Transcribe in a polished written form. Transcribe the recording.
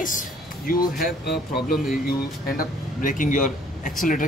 You have a problem, you end up breaking your accelerator.